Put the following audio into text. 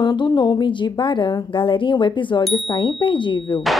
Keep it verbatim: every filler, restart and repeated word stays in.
O nome de Baran. Galerinha, o episódio está imperdível.